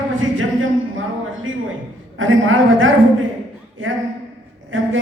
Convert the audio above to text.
પછી જેમ જેમ માળો અરલી હોય અને માળ વધારે ફૂટે એમ એમ કે.